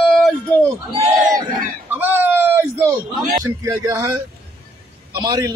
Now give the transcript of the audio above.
आवाज दो, आवाज दो। किया गया है हमारी।